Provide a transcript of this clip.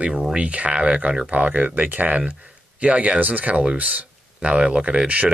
Wreak havoc on your pocket. They can. Yeah, again, this one's kind of loose. Now that I look at it, it should